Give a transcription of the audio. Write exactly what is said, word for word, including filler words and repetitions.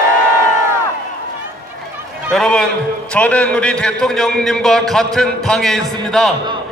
여러분, 저는 우리 대통령님과 같은 당에 있습니다.